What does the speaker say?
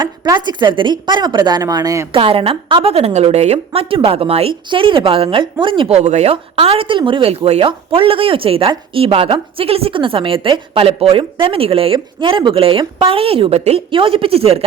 Plastic surgery പരമപ്രധാനമാണ്. കാരണം അപകടങ്ങളുടെയും മറ്റും ഭാഗമായി ശരീരഭാഗങ്ങൾ മുറിഞ്ഞു പോവുകയോ ആഴത്തിൽ മുറിവേൽക്കുകയോ പൊള്ളുകയോ ചെയ്താൽ ഈ ഭാഗം ചികിത്സിക്കുന്ന സമയത്ത് പലപ്പോഴും ധമനികളെയും ഞരമ്പുകളെയും പഴയ രൂപത്തിൽ യോജിപ്പിച്ച് ചേർക്കാൻ